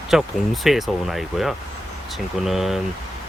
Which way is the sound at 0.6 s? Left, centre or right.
Centre.